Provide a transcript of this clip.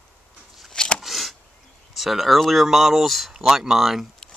So the earlier models, like mine,